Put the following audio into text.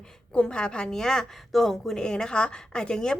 กุมภาพันธ์เนี้ยตัวของคุณเองนะคะ อาจจะเงียบ